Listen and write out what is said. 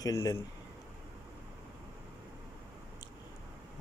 Fellel.